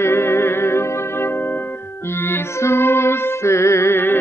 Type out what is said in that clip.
Iisuse,